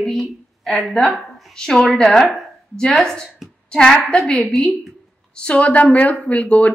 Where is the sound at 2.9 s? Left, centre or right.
Centre.